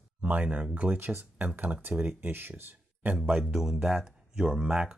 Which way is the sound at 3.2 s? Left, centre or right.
Centre.